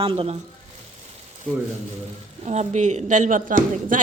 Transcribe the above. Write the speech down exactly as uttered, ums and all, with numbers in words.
রান্ধো না। কই রান্না? ভাবি ডাল ভাত রান্ধে।